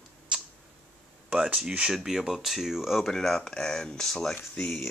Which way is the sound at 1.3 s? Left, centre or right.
Right.